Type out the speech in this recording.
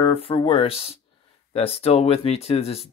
Or for worse, that's still with me to this